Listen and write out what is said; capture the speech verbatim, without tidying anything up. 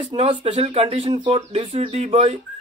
No special condition for D C D boy.